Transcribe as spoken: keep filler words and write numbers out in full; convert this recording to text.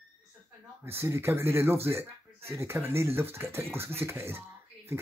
And Cindy Cabot Lila loves it. Cindy Cabot Lila loves to get technical sophisticated.